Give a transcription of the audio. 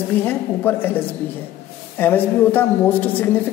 है, ऊपर LSB है। MSB होता है मोस्ट सिग्निफिकेंट।